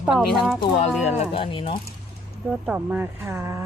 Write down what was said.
มันมีทั้งตัวเรือนแล้วก็อันนี้เนาะ ตัวต่อมาค่ะ